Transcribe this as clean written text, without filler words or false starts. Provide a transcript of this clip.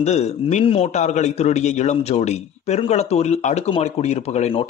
மின் மோட்டார்களை திருடிய இளம் ஜோடி. பெருங்களத்தூரில் அடுக்குமாடி குடியிருப்புகளை.